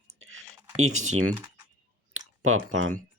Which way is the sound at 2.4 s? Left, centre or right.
Right.